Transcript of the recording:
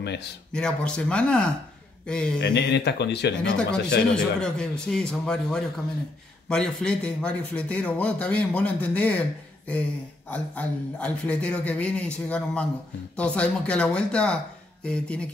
Mes? Mira, por semana. En estas condiciones, ¿no? En estas condiciones yo creo que sí, son varios camiones, varios fletes, varios fleteros. Vos está bien, vos lo entendés al fletero que viene y se gana un mango. Todos sabemos que a la vuelta tiene que